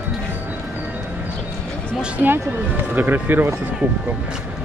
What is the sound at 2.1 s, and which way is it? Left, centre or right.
Speech, right.